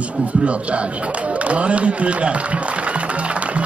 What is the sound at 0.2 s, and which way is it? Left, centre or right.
A man's voice, right.